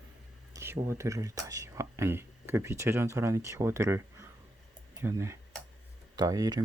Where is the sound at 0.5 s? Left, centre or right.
Centre.